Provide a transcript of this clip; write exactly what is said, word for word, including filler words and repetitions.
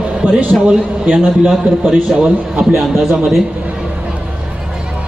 परेश रावल यांना दिला तर परेश रावल आपल्या अंदाजामध्ये.